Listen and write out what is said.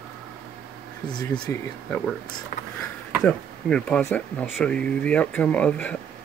As you can see, that works. So, I'm going to pause that and I'll show you the outcome of